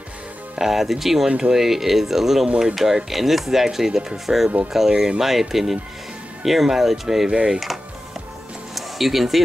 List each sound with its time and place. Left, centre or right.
0.6 s speech: centre
7.2 s speech: centre
8.7 s music: centre